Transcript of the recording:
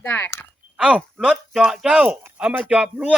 ได้ค่ะ เอารถเจาะเจ้า เอามาเจาะพลั่ว